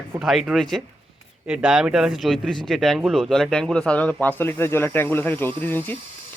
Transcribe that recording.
Foot height রয়েছে। এর diameter আছে 34 ইঞ্চি। ট্যাঙ্কগুলো, জলের ট্যাঙ্কগুলো সাধারণত 500 লিটারের জলের ট্যাঙ্কগুলো থাকে 34 ইঞ্চি।